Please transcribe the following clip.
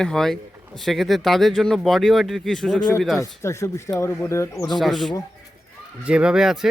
হয়, সেক্ষেত্রে তাদের জন্য বডি ওয়েটের কি সুযোগ সুবিধা আছে? 420 টাকা করে বডি ওজন করে দেবো। যেভাবে আছে।